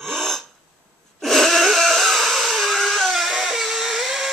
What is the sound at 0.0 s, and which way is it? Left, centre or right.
Gasp, centre.